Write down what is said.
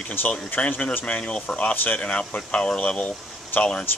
Consult your transmitter's manual for offset and output power level tolerance.